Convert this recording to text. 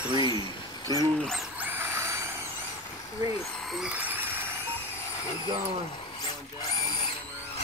3, 2, 3. Keep going. Going, Jeff. One more time around.